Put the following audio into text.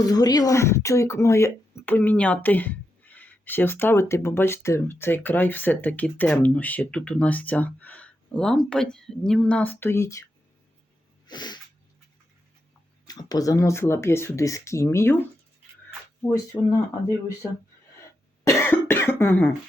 Згоріла, чоловік має поміняти, ще вставити, бо, бачите, в цей край все-таки темно ще. Тут у нас ця лампа днівна стоїть. Позаносила б я сюди скімію. Ось вона, а дивлюся. Ага.